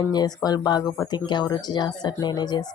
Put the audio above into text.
చేసుకోవాలి, బాగోపోతే ఇంకెవరు వచ్చి చేస్తారు, నేనే చేసుకోవాలి.